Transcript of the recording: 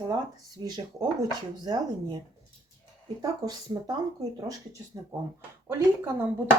Салат свіжих овочів, зелені і також сметанкою, трошки чесником. Олійка нам буде.